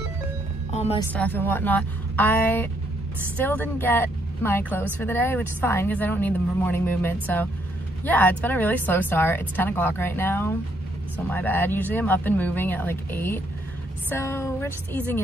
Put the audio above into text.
All my stuff and whatnot. I still didn't get my clothes for the day, which is fine because I don't need them for morning movement. So yeah, it's been a really slow start. It's 10 o'clock right now, so my bad. Usually I'm up and moving at like 8. So we're just easing